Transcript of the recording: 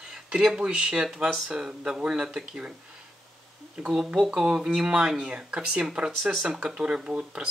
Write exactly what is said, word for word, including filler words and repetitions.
требующая от вас довольно-таки глубокого внимания ко всем процессам, которые будут происходить.